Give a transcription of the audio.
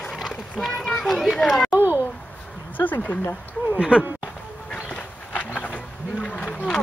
Oh. So sind Kinder.